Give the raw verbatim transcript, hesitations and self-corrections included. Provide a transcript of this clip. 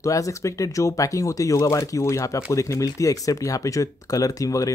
तो as expected जो packing होती है योगा बार की वो यहाँ पे आपको देखने मिलती है, एक्सेप्ट यहाँ पे जो कलर थीम वगैरह।